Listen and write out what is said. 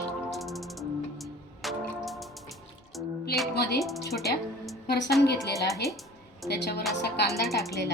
प्लेटमध्ये छोट्या फरसाण घेतलेला आहे, त्याच्यावर असा कांदा टाकलेला.